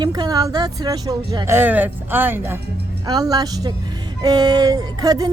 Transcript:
Benim kanalda tıraş olacak. Evet, aynen. Anlaştık. Kadın.